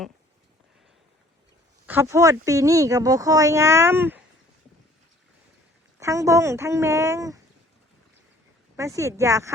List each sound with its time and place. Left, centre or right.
1.9 s speech: centre
6.0 s speech: centre
8.7 s speech: centre